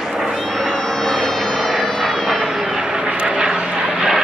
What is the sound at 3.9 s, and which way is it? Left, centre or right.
Vehicle, centre.